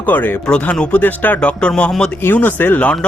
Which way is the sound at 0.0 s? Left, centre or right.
Left.